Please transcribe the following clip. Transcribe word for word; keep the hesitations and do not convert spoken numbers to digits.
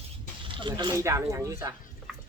แล้วถ้ามีดาวในอย่างอยู่ซะ